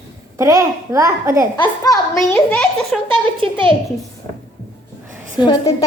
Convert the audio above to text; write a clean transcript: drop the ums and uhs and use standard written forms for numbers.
Три, два, один. А стоп, мені здається, що в тебе чити якісь. Що ти.